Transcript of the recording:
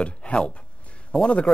Help. And one of the great